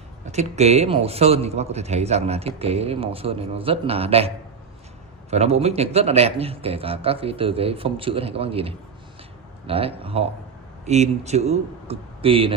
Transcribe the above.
Thiết kế màu sơn thì các bác có thể thấy rằng là thiết kế màu sơn này nó rất là đẹp. Phải nói bộ mic này rất là đẹp nhé, kể cả các cái từ cái phông chữ này các bác nhìn này. Đấy, họ in chữ cực kỳ là.